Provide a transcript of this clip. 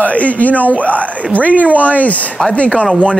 You know, rating-wise, I think on a 1